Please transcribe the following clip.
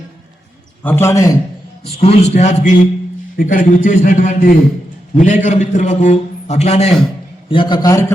అట్లానే స్కూల్ స్టాఫ్కి, ఇక్కడికి విచ్చేసినటువంటి విలేకరు మిత్రులకు, అట్లానే ఈ యొక్క కార్యక్రమం.